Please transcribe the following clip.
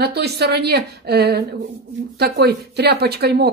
На той стороне такой тряпочкой мокрой.